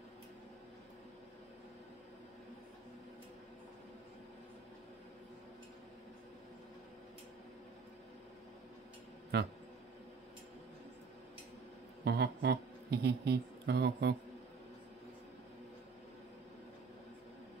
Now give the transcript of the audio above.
Huh. Oh, oh, oh, oh, oh.